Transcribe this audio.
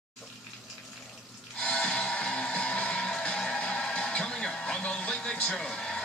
Coming up on The Late Late Show.